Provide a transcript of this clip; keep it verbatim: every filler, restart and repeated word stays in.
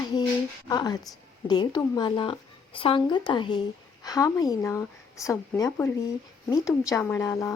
आहे. आज देव तुम्हाला सांगत आहे, हा महिना संपण्यापूर्वी मी तुमच्या मनाला.